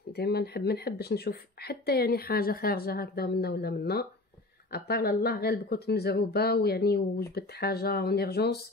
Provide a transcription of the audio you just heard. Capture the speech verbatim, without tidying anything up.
دائما نحب ما نحبش نشوف حتى يعني حاجة خارجه هكذا منا ولا منا، à part الله غالب كنت مزروبه ويعني وجبت حاجة en urgence.